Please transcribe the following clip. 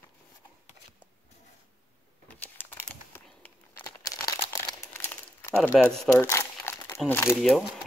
Not a bad start in this video.